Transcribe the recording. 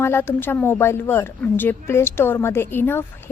मला तुमच्या मोबाईलवर म्हणजे प्ले स्टोअरमध्ये इनफ.